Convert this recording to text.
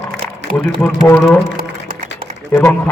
উজিরপুর পৌর এবং।